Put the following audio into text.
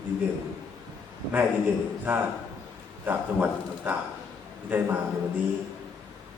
ดีเด่น แม่ดีเด่นแห่งชาติ จากจังหวัดต่างๆ ที่ได้มาในวันนี้